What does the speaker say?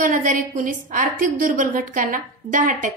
2019 आर्थिक दुर्बल घटकांना 10%.